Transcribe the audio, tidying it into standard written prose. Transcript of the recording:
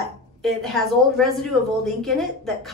It has old residue of old ink in it that